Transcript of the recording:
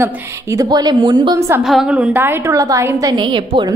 ഇതുപോലെ മുൻപും സംഭവങ്ങൾ ഉണ്ടായിട്ടുള്ളതായും തന്നെ എപ്പോഴും.